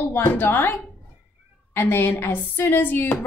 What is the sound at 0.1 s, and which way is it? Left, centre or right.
A woman's voice, left.